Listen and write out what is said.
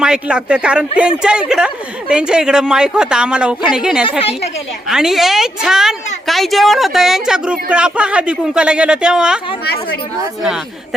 Mic लागतोय, कारण त्यांच्या इकडं माईक होता आम्हाला उखाणे घेण्यासाठी. आणि ए छान काय जेवण होतं यांच्या ग्रुपकडे. आपण हळदी कुंकाला गेलो तेव्हा. हा.